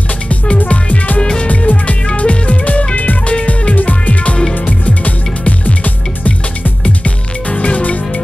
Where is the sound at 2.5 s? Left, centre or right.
Left.